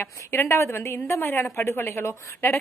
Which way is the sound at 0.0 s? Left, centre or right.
Left.